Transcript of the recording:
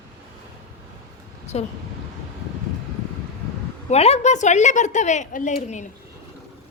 ಚಲೋ, ಒಳಗೆ ಬಾ, ಸೊಳ್ಳೆ ಬರ್ತವೆ. ಅಲ್ಲೇ ಇರು ನೀನು.